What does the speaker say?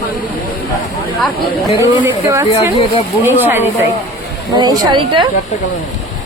দেখতে পাচ্ছেন এই শাড়িটাই, মানে এই শাড়িটা।